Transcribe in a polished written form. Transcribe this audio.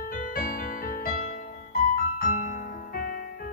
(no speech)